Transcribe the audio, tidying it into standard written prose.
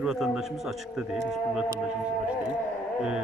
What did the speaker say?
Vatandaşımız açıkta değil, hiçbir vatandaşımız aç değil.